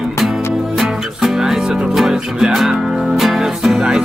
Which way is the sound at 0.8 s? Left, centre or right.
Centre.